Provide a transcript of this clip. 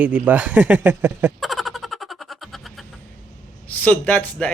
Di ba? So that's the